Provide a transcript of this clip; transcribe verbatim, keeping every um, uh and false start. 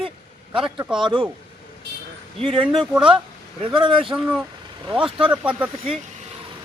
Correct కాదు. ఈ రెండు కూడా రిజర్వేషన్ను రోస్టర్ పద్ధతికి.